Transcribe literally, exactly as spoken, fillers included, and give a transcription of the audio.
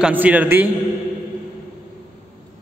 Consider the.